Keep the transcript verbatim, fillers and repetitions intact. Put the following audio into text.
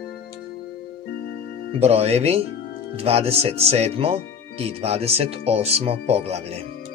Brojevi dvadeset sedmo i dvadeset osmo poglavlje.